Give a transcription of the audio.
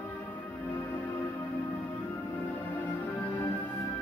(no speech)